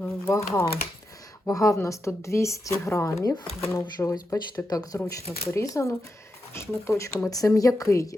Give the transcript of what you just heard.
Вага. Вага в нас тут 200 грамів. Воно вже, ось, бачите, так зручно порізано шматочками. Це м'який.